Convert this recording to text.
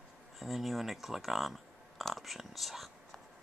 And then you want to click on options.